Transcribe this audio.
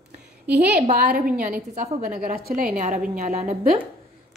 ይሄ በአረብኛ ነው የተጻፈው። በነገራችን ላይ እኔ አረብኛ አላነብም።